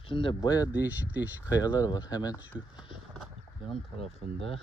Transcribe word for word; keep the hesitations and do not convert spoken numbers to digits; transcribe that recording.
Üstünde baya değişik değişik kayalar var. Hemen şu yan tarafında.